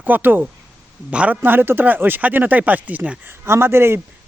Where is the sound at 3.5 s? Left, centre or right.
Right.